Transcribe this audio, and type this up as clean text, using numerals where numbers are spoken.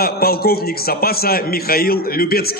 Полковник запаса Михаил Любецкий.